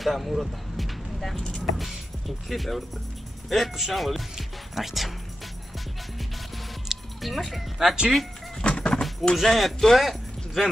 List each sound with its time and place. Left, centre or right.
0.0 s speech: centre
1.3 s speech: centre
1.6 s speech: centre
6.9 s music: centre
7.8 s speech: centre
8.6 s a sound: left
9.3 s speech: centre